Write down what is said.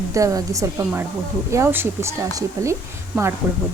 ಉದ್ದವಾಗಿ ಸ್ವಲ್ಪ ಮಾಡ್ಬೋದು. ಯಾವ ಶೇಪ್ ಇಷ್ಟ ಆ ಶೇಪಲ್ಲಿ ಮಾಡ್ಕೊಳ್ಬೋದು.